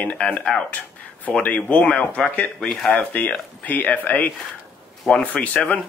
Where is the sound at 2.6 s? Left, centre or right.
Centre.